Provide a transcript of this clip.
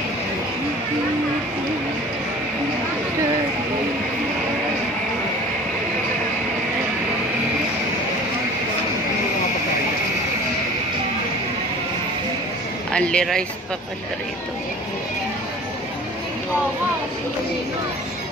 Only rice pa pala rito.